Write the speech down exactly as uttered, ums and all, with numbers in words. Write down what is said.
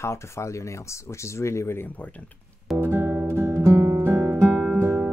How to file your nails, which is really, really important.